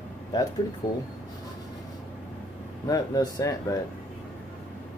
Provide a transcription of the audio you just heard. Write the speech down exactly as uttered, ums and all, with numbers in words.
That's pretty cool. No, no scent, but.